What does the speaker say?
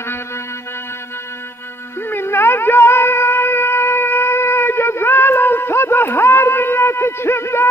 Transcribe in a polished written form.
Minlərcə gözəl olsa da hər millət içində.